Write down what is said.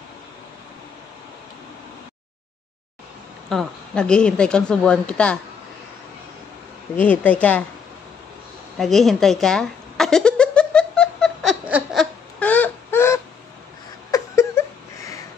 Oh, naghihintay kang subuan kita. Naghihintay ka. Naghihintay ka?